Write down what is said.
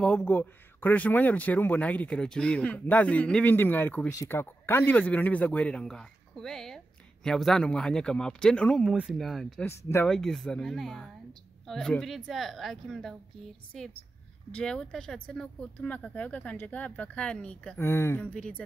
Ahubwo koresha umwanya ruciye rumbona hakiri kare, ruriruka. Ndazi n'ibindi mwari kubishikako, kandi ibaza ibintu ntibiza guherera ngaha. Kubera? Ntiyabuze hano mwahanyaka mapu je uno munsi nanje ndabagisana Mana y'Imana. yanje. Oya, umviriza Akimu, ndakubwira, sibyo? Jewe utashatse no gutuma aka kayoga kanje gahava kaniga. Nyumviriza.